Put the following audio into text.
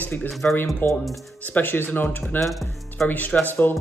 Sleep is very important, especially as an entrepreneur. It's very stressful.